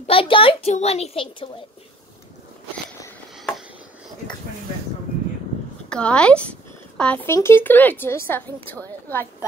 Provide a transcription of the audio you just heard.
But don't do anything to it. It's 20 minutes older than you. Guys, I think he's gonna do something to it, like.